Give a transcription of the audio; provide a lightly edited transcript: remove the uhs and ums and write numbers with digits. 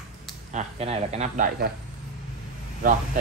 Cái này là cái nắp đậy thôi. Rồi.